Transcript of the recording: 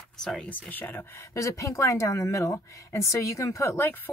Sorry, you can see a shadow. There's a pink line down the middle. And so you can put like